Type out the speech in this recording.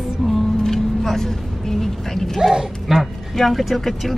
Kok ini kita gini. Nah, yang kecil-kecil.